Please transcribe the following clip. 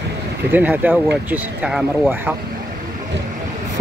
إذن هذا هو الجسر تاع مروحة.